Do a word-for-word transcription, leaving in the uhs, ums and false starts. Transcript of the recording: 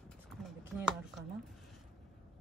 そこまで気になるかな。